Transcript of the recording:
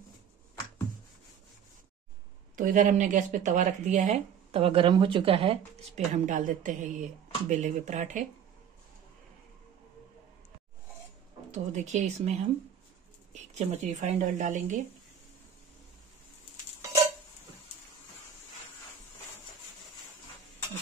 तो इधर हमने गैस पे तवा रख दिया है, तवा गर्म हो चुका है। इस पे हम डाल देते हैं ये बेले हुए पराठे। तो देखिए इसमें हम 1 चम्मच रिफाइंड ऑयल डालेंगे।